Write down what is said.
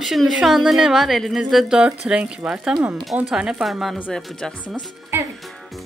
Şimdi şu anda ne var? Elinizde 4 renk var, tamam mı? 10 tane parmağınıza yapacaksınız. Evet.